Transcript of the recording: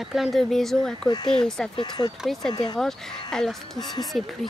Plein de maisons à côté et ça fait trop de bruit, ça dérange, alors qu'ici c'est plus